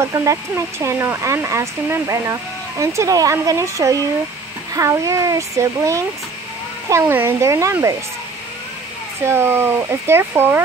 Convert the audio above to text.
Welcome back to my channel. I'm Ashley Membreno, and today I'm going to show you how your siblings can learn their numbers. So if they're 4